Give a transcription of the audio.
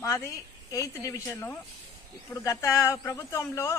మాది 8th division. ఇప్పుడు గత ప్రభుత్వంలో